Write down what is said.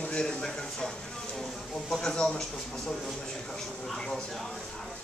Уверен до конца. Он показал, на что способен, он очень хорошо пробежался.